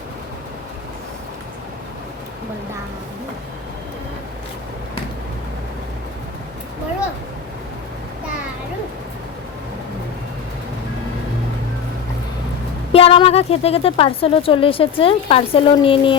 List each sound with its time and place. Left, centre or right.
12.9 s a woman's voice: left